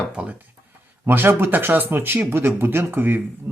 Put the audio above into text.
Палити. Може бути так, що раз вночі буде в будинкові.